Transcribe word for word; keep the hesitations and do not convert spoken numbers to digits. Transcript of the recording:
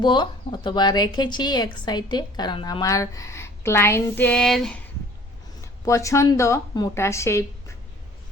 অথবা রেখেছি এক সাইডে, কারণ আমার ক্লায়েন্টের পছন্দ মোটা শেপ।